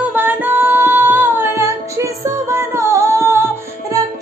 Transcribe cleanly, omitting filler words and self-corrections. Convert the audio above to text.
ರಕ್ಷಿಸುವನೋ.